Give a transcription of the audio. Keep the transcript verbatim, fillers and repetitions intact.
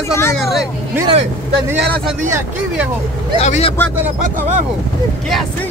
Eso me agarré. Mira, tenía la sandía aquí, viejo. Había puesto la pata abajo. ¿Qué así?